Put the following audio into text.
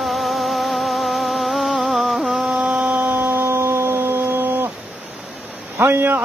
حي.